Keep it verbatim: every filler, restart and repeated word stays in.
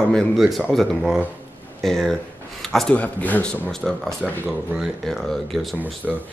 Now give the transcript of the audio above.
I mean, look, so I was at the mall and I still have to get her some more stuff. I still have to go run and uh, get her some more stuff.